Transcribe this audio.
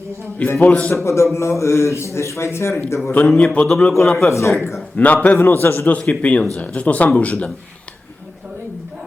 I w Polsce To podobno ze Szwajcarii dowożono. To nie podobno, tylko na pewno. Reżyserka. Na pewno za żydowskie pieniądze. Zresztą sam był Żydem.